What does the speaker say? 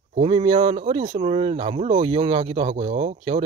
봄이면 어린 순을 나물로 이용하기도 하고요. 겨울에.